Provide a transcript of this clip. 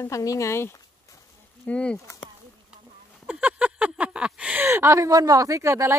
ทางนี้ไง เอาพี่มนต์บอกสิเกิดอะไร